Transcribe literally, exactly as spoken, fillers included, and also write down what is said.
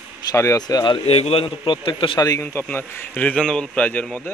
শাড়ি আছে। আর এগুলো কিন্তু প্রত্যেকটা শাড়ি কিন্তু আপনার রিজনেবল প্রাইজের মধ্যে।